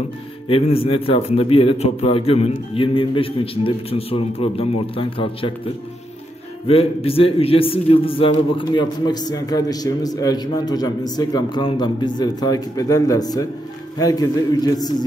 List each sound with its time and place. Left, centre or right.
0.5 s a man's voice: left
6.7 s a man's voice: left